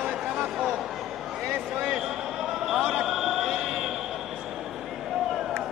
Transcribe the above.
De trabajo. Eso es. Ahora.